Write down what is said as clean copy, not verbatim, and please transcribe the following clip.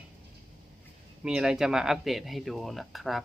มีอะไรจะมาอัปเดตให้ดูนะครับ